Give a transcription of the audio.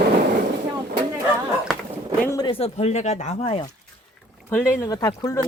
이렇게 하면 벌레가 맹물에서 벌레가 나와요. 벌레 있는 거 다 굴러.